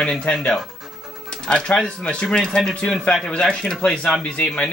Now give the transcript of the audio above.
Nintendo. I've tried this with my Super Nintendo too. In fact, I was actually going to play Zombies 8 My